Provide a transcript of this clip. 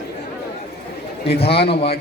ನಿಧಾನವಾಗಿ.